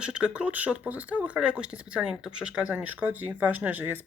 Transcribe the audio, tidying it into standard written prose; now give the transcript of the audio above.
Troszeczkę krótszy od pozostałych, ale jakoś niespecjalnie mi to przeszkadza, nie szkodzi. Ważne, że jest.